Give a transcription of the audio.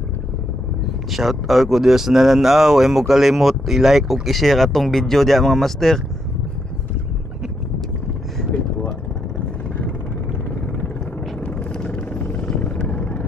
Shout out ko diyo sa nananaw, ay mo kalimot i-like ug i-share atong video diya mga master. Kuha.